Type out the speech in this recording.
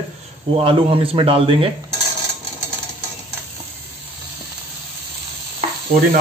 वो आलू हम इसमें डाल देंगे। और इन